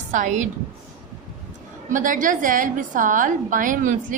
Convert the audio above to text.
Side. मुंदरजा ज़ैल मिसाल बाएं मुंसलिक।